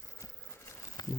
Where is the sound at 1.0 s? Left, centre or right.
Left.